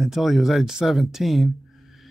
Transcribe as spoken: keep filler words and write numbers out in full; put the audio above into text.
Until he was age seventeen.